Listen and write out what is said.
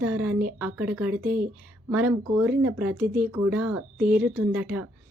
దారాన్ని అక్కడ కడితే మనం కోరిన ప్రతిదీ కూడా తీరుతుందట.